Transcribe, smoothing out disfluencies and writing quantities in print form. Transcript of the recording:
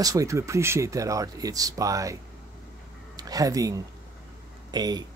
Best way to appreciate that art is by having a